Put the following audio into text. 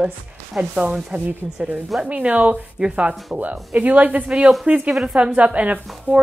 Headphones have you considered? Let me know your thoughts below. If you like this video, please give it a thumbs up, and of course,